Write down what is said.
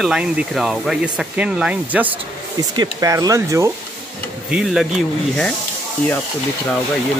Line दिख रहा होगा, ये second line just इसके पैरेलल जो व्हील लगी हुई है, ये आपको दिख रहा होगा, ये।